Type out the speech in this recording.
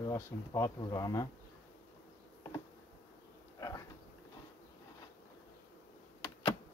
Las în patru rană.